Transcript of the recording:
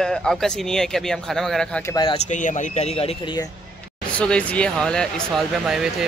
आपका सीन ये है कि अभी हम खाना वगैरह खा के बाहर आ चुके हैं। ये हमारी प्यारी गाड़ी खड़ी है। सो गाइस ये हॉल है, इस हॉल में हम आए हुए थे।